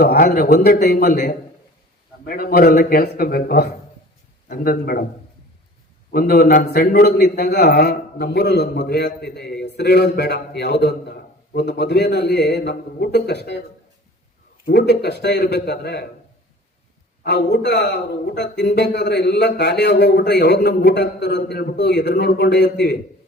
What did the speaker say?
ಆದ್ರೆ ಒಂದು ಟೈಮಲ್ಲಿ ನಮ್ಮ ಮೇಡಮ್ ಅವರೆಲ್ಲ ಕೇಳಿಸ್ಕೊಬೇಕು, ನಂದನ್ ಮೇಡಮ್, ಒಂದು ನಾನು ಸಣ್ಣ ಹುಡುಗನಿದ್ದಾಗ ನಮ್ಮೂರಲ್ಲಿ ಒಂದು ಮದುವೆ ಆಗ್ತಿದೆ, ಹೆಸರು ಹೇಳೋದು ಬೇಡ ಯಾವ್ದು ಅಂತ. ಒಂದು ಮದುವೆನಲ್ಲಿ ನಮ್ದು ಊಟಕ್ಕೆ ಕಷ್ಟ ಇರುತ್ತೆ. ಊಟಕ್ಕೆ ಕಷ್ಟ ಇರ್ಬೇಕಾದ್ರೆ ಆ ಊಟ, ಅವ್ರು ಊಟ ತಿನ್ಬೇಕಾದ್ರೆ ಎಲ್ಲ ಖಾಲಿ ಆಗೋಗ್ಬಿಟ್ರೆ ಯಾವಾಗ ನಮ್ಗೆ ಊಟ ಹಾಕ್ತಾರ ಅಂತ ಹೇಳ್ಬಿಟ್ಟು ಎದುರು ನೋಡ್ಕೊಂಡೇ ಇರ್ತೀವಿ.